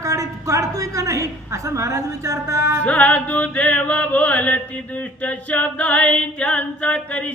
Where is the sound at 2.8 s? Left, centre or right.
Centre.